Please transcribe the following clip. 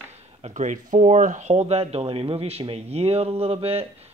A grade 4, hold that, don't let me move you. She may yield a little bit.